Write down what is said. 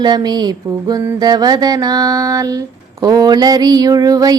புகுந்தவதனால் கோளரியுழுவ.